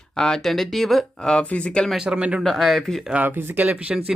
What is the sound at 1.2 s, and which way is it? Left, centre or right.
Speech, left.